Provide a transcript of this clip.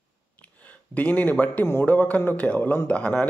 దీనిని బట్టి మూడవ కన్ను కేవలం దహనానికి.